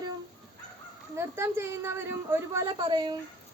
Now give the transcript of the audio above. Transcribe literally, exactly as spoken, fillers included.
നൃത്തം ചെയ്യുന്നവരും ഒരുപോലെ പറയും.